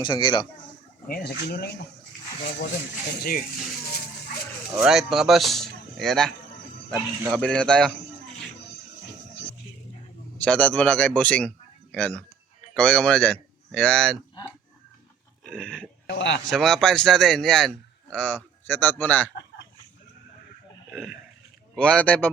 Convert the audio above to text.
Isang kilo. Ngayon, sa kilo lang yun. Babawasan. Sige. Alright mga boss. Ayan na. Nakabili na tayo. Shoutout muna kay Bossing. Ayan. Kaway ka muna dyan. Ayan. Sa mga fans natin, yan. Oh, shoutout muna. Kuha na tayo.